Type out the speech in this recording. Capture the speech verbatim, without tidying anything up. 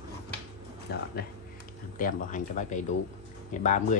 Đó, đây, làm tem bảo hành cho bác đầy đủ. Ngày ba mươi.